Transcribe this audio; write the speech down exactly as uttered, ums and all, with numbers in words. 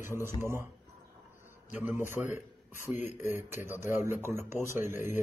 A su mamá. Yo mismo fue, fui eh, que traté de hablar con la esposa y le dije.